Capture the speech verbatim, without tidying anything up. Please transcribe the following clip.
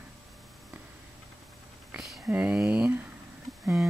Okay, and